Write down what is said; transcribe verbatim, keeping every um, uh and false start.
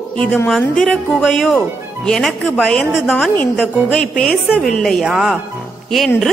இது மந்திர குகையோ? எனக்கு பயந்துதான் இந்த குகை பேசவில்லையா என்று.